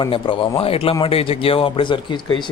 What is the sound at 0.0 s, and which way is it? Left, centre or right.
Speech, centre.